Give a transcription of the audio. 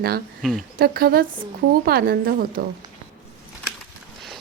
ना, तर खरंच खूप आनंद होतो.